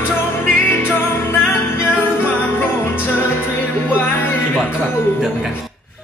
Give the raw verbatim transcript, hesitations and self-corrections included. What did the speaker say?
ตรงนี้ตรงนั้นยังว่างรอเธอเตรียมไว้ คีย์บอร์ดก็แบบเดือดเหมือนกัน